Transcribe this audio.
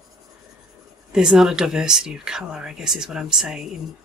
There's not a diversity of colour, I guess is what I'm saying, in